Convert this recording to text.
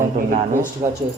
ఉంటున్నాను. రిక్వెస్ట్గా.